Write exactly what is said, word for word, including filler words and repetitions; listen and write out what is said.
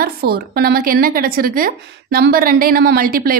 Four. இப்போ நமக்கு என்ன கிடச்சிருக்கு? நம்பர் ரெண்டையும் நம்ம மல்டிப்ளை.